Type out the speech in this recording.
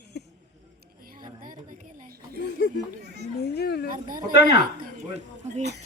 पुतण्या.